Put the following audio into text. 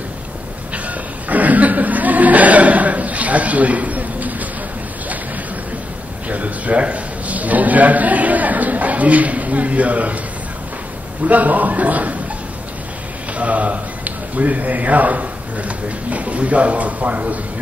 Actually, yeah, that's Jack, the old Jack. We got along fine. We didn't hang out or anything, but we got along fine. It wasn't